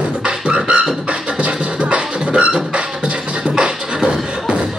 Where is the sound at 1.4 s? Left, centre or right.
Right.